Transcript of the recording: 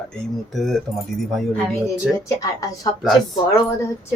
এই মুহূর্তে তোমার দিদি ভাইও রেডি হচ্ছে। আর সবচেয়ে বড় কথা হচ্ছে।